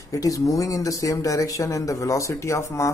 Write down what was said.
It is moving in the same direction and the velocity of mass.